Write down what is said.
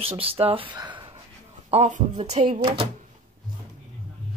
Some stuff off of the table.